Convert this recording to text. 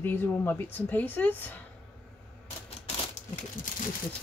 These are all my bits and pieces. Look at this is.